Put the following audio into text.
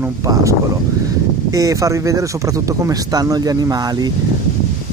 Un pascolo e farvi vedere soprattutto come stanno gli animali.